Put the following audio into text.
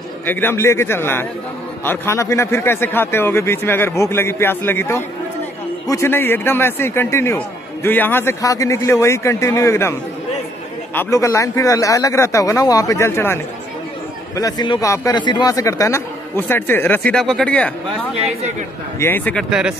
एकदम लेके चलना है। और खाना पीना फिर कैसे खाते होगे बीच में, अगर भूख लगी प्यास लगी तो? कुछ नहीं, एकदम ऐसे ही कंटिन्यू, जो यहाँ से खा के निकले वही कंटिन्यू एकदम। आप लोग का लाइन फिर अलग रहता होगा ना वहाँ पे जल चढ़ाने। प्लस इन लोग आपका रसीद वहाँ से कटता है ना, उस साइड से रसीद आपका कट गया? बस यहीं से कटता है। यहीं से कटता है रसीद।